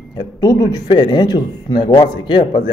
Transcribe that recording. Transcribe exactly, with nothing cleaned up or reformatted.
É tudo diferente os negócios aqui, rapaziada.